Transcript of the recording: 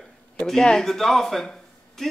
Here we go. Dee Dee the dolphin.